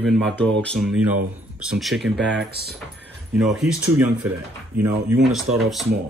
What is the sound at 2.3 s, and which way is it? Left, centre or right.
Speech, right.